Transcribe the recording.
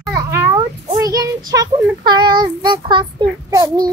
Out. We're gonna check in the car if the costume fit me.